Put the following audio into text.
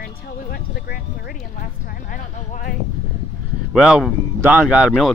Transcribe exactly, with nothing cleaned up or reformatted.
Until we went to the Grand Floridian last time. I don't know why. Well, Don got a military.